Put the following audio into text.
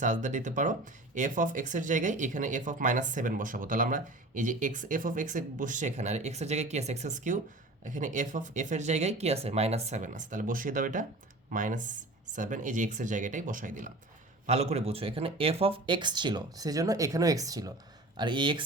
সাজ দিতে পারো। এফ অফ এক্সের জায়গায় এখানে এফ অফ -7 বসাবো। তাহলে আমরা এই যে x F of x বসছে এখানে, আর এক্সের জায়গায় কি আছে? X cube. এখানে F of F এর জায়গায় কি আছে? -7 আছে। তাহলে বসিয়ে দাও এটা -7, এই যে এক্সের জায়গাটাই বসাই দিলাম। ভালো করে বুঝো, এখানে F of x ছিল, সেজন্য এখানেও এক্স ছিল, আর এই এক্স।